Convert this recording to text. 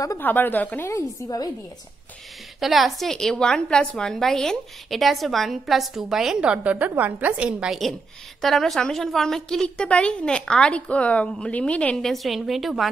হবে, ভাবারও দরকার নেই, এটা ইজিভাবেই দিয়েছে। তাহলে আসছে a one plus one by n, এটা আছে one plus two by n dot dot dot one plus n by n। তাহলে আমরা সামেশন ফর্মে কি লিখতে পারি না, r limit n tends to infinity one।